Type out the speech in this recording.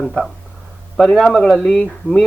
ಅಂತ. ಪರಿಣಾಮಗಳಲ್ಲಿ.